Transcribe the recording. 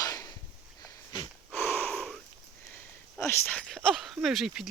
Ось так. О, ми вже й під.